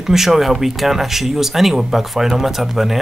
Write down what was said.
Let me show you how we can actually use any Webpack file, no matter the name.